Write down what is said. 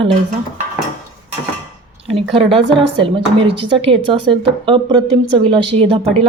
घालायचा. आणि खरडा जर असेल म्हणजे मिरचीचा ठेचा असेल तर अप्रतिम चवीला अशी ही धपाटी.